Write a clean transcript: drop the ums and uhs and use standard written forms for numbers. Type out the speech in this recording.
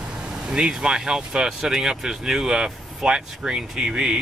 Needs my help setting up his new flat screen TV.